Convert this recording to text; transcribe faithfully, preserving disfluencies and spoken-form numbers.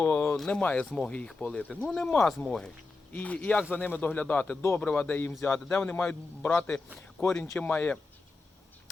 Немає змоги їх полити. Ну, нема змоги. І, і як за ними доглядати, добрива де їм взяти, де вони мають брати корінь, чим має.